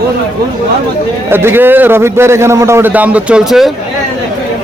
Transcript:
এদিকে রফিক ভাইয়ের এখানে মোটামুটি দাম দর চলছে।